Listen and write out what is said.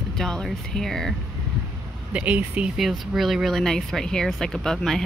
Dollars here. The AC feels really, really nice right here. It's like above my